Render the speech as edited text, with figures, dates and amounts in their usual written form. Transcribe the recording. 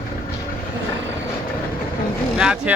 ને આ છે.